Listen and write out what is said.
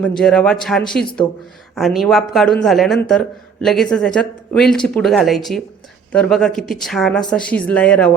म्हणजे रवा छान शिजतो. आणि वाफ काढून झाल्यानंतर लगेचच याच्यात वेलची पूड घालायची. तर बघा किती छान असा शिजला आहे रवा.